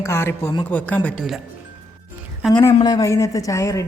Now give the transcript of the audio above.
കാറിപ്പോവും, നമുക്ക് വെക്കാൻ പറ്റില്ല. അങ്ങനെ നമ്മളെ വൈകുന്നേരത്തെ ചായ റെഡി.